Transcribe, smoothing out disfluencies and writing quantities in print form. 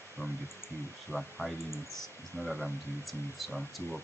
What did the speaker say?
from the view, so I'm hiding it. It's not that I'm deleting it, so I'm still working.